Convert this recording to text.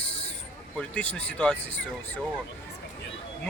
Політичної ситуації, з цього всього.